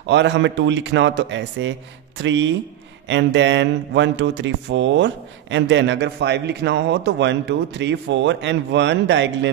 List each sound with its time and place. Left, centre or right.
0.0 s speech: right